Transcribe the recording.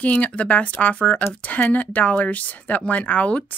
The best offer of $10 that went out.